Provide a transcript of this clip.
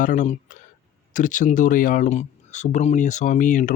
காரணம் திருச்செந்தூரை ஆளும் சுப்பிரமணிய சுவாமி என்ற.